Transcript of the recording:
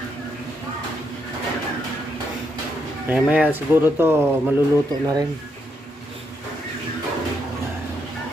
Maya maya siguro to maluluto na rin.